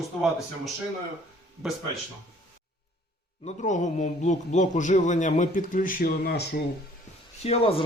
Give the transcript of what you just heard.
Користуватися машиною безпечно. На другому блоку живлення ми підключили нашу Hella.